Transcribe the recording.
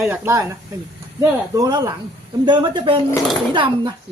อยากได้นะไม่มีเนี่ยแหละตัวด้านหลังเดิมๆมันจะเป็นสีดำนะ